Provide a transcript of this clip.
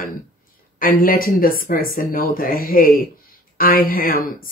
And letting this person know that, hey, I am.